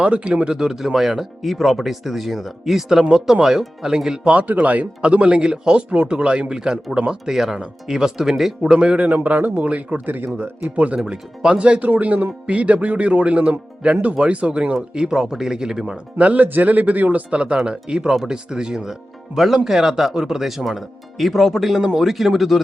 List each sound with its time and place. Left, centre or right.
0.0 s speech: centre; by 10.7 s right
10.8 s speech: right
16.1 s speech: right; by 22.6 s centre